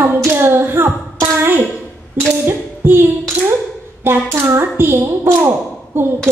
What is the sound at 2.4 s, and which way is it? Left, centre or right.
Music, right.